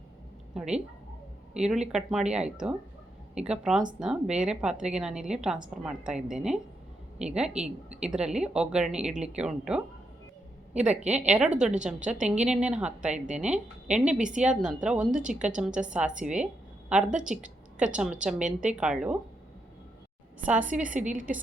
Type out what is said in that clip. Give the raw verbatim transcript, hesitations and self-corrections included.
ನೋಡಿ, ಈರುಳ್ಳಿ ಕಟ್ ಮಾಡಿ ಆಯಿತು. ಈಗ ಪ್ರಾನ್ಸ್ನ ಬೇರೆ ಪಾತ್ರೆಗೆ ನಾನಿಲ್ಲಿ ಟ್ರಾನ್ಸ್ಫರ್ ಮಾಡ್ತಾ ಇದ್ದೇನೆ. ಈಗ ಈ ಇದರಲ್ಲಿ ಒಗ್ಗರಣೆ ಇಡಲಿಕ್ಕೆ ಉಂಟು. ಇದಕ್ಕೆ ಎರಡು ದೊಡ್ಡ ಚಮಚ ತೆಂಗಿನೆಣ್ಣೆನ ಹಾಕ್ತಾ ಇದ್ದೇನೆ. ಎಣ್ಣೆ ಬಿಸಿಯಾದ ನಂತರ ಒಂದು ಚಿಕ್ಕ ಚಮಚ ಸಾಸಿವೆ, ಅರ್ಧ ಚಿಕ್ಕ ಚಮಚ ಮೆಂತೆಕಾಳು. ಸಾಸಿವೆ ಸಿಡಿಲಿಕ್ಕೆ.